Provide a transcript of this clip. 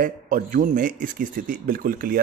और जून में इसकी स्थिति बिल्कुल क्लियर।